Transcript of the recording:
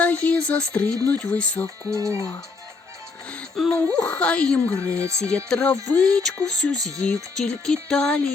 Дає застрибнуть високо. Ну, хай їм грець, я травичку всю з'їв, тільки талії.